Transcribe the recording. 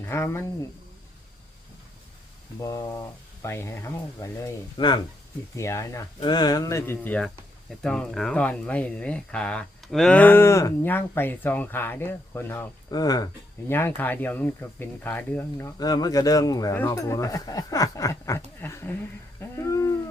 หามันบ่ไปให้เฮาก็เลย นั่น สิเสียนะ เออนั่นเลยสิเสีย ก็ต้อง เอา ต้อนไว้ไหมขา เออ ย่างไปสองขาเด้อคนเฮา เออ ย่างขาเดียวมันก็เป็นขาเดืองเนาะ เออมันก็เด้งแล้วเนาะปูเนาะ